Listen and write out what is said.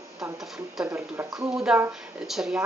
Tanta frutta e verdura cruda, cereali.